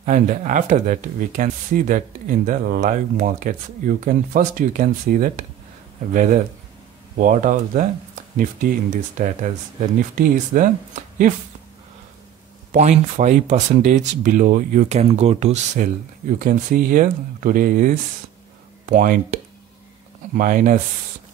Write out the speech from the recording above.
And after that we can see that in the live markets, you can see that whether what are the Nifty in this status. The Nifty is the if 0.5% below, you can go to sell. You can see here today is point minus.